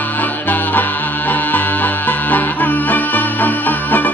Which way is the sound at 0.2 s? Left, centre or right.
Left.